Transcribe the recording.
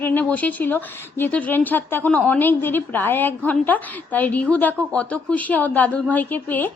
ট্রেনে বসেছিল, যেহেতু ট্রেন ছাড়তে এখনো অনেক দেরি, প্রায় 1 ঘন্টা। তাই রিহু দেখো কত খুশি ওর দাদু ভাইকে পেয়ে।